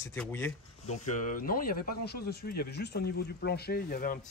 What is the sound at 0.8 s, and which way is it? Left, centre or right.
Speech, left.